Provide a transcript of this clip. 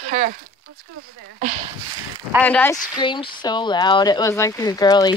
Her. Let's go over there. And I screamed so loud. It was like a girly